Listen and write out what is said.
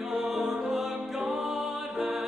Are a God.